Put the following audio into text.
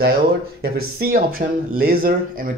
Diode, या फिर C option laser.